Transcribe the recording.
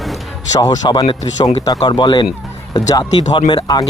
সহ সভানেত্রী সঙ্গীতা কর বলেন, জাতি ধর্মের আগে।